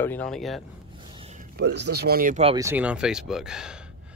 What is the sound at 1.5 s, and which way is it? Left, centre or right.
Speech, right.